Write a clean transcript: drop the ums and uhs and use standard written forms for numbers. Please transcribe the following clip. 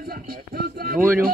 Júnior.